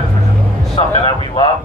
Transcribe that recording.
Something that we love.